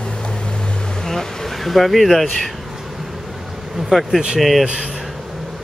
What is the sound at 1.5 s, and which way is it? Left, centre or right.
Speech, centre.